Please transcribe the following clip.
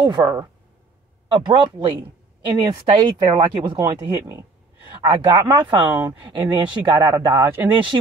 Over abruptly and then stayed there like it was going to hit me. I got my phone, and then she got out of Dodge, and then she